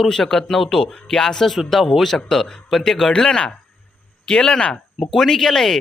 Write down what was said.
करू शकत नव्हतो की असं सुद्धा होऊ शकतं, पण ते घडलं ना, केलं ना. मग कोणी केलं हे?